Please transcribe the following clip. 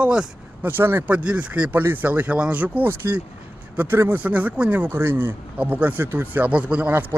Начальник Подільської поліції Олег Іванович Жуковський дотримується не законів в Україні або Конституції, або законів о.